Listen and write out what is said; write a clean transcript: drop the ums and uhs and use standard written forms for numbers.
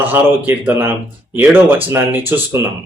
16వ కీర్తన 7వ వచనాన్ని చూసుకుందాం.